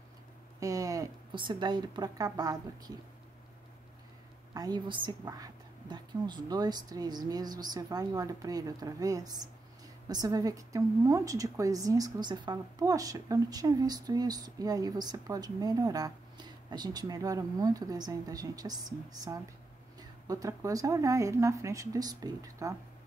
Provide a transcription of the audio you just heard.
Você dá ele por acabado aqui. Aí você guarda. Daqui uns 2, 3 meses, você vai e olha pra ele outra vez. Você vai ver que tem um monte de coisinhas que você fala, poxa, eu não tinha visto isso. E aí você pode melhorar. A gente melhora muito o desenho da gente assim, sabe? Outra coisa é olhar ele na frente do espelho, tá?